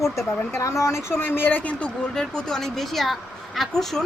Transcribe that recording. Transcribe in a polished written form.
পরতে পারবেন। কারণ আমরা অনেক সময় মেয়েরা কিন্তু গোল্ডের প্রতি অনেক বেশি আকর্ষণ।